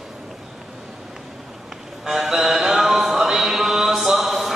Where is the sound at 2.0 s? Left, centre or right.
Centre.